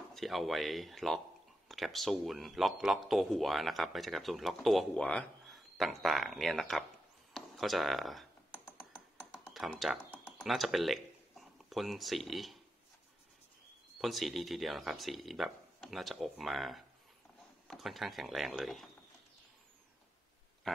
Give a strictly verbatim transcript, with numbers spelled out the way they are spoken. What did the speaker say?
ที่เอาไว้ล็อกแคปซูลล็อกล็อกตัวหัวนะครับไม่ใช่แคปซูลล็อกตัวหัว ต่างๆเนี่ยนะครับ ก็จะ ทำจากน่าจะเป็นเหล็กพ่นสี พ่นสีดีทีเดียวนะครับสีแบบน่าจะอบมา ค่อนข้างแข็งแรงเลย